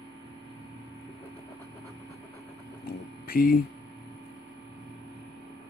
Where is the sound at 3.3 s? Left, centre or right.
Left.